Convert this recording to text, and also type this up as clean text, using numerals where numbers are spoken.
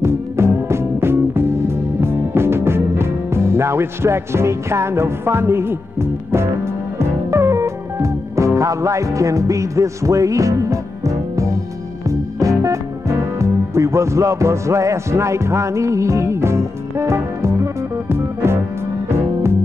Now it strikes me kind of funny how life can be this way. We was lovers last night, honey.